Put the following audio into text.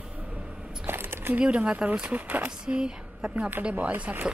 Ini dia udah nggak terlalu suka sih, tapi nggak apa, dia bawa aja satu.